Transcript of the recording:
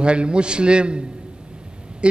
المسلم.